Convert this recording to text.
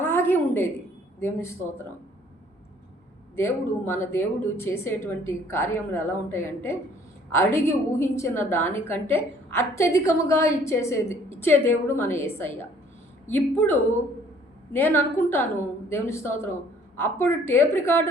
అలాగే ఉండేది. దేవుని స్తోత్రం. దేవుడు, మన దేవుడు చేసేటువంటి కార్యములు ఎలా ఉంటాయంటే, అడిగి ఊహించిన దానికంటే అత్యధికముగా ఇచ్చే దేవుడు మన యేసయ్య. ఇప్పుడు నేను అనుకుంటాను, దేవుని స్తోత్రం, అప్పుడు టేప్ రికార్డర్.